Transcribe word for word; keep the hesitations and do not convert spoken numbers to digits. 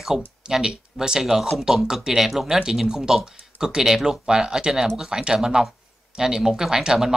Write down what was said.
Khung nha anh chị, vê xê giê khung tuần cực kỳ đẹp luôn, nếu anh chị nhìn khung tuần cực kỳ đẹp luôn. Và ở trên này là một cái khoảng trời mênh mông nha anh chị, một cái khoảng trời mênh mông.